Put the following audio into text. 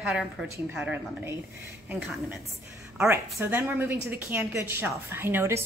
Powder and protein powder and lemonade and condiments. All right, so then we're moving to the canned goods shelf. I noticed